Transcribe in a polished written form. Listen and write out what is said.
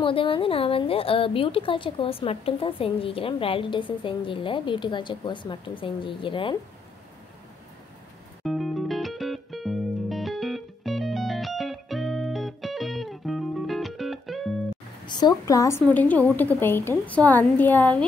வந்து நான் வந்து beauty culture course மட்டும் தான் செஞ்சுக்கிறேன். Bridal design செஞ்சில்லை, beauty culture course மட்டும் செஞ்சுக்கிறேன். ஸோ கிளாஸ் முடிஞ்சு வீட்டுக்கு போயிட்டேன். ஸோ அந்தியாவே.